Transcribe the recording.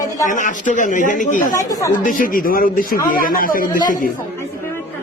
এখানে আসছো কেন? এখানে কি উদ্দেশ্য কি? তোমার উদ্দেশ্য কি? এখানে আসার উদ্দেশ্য কি?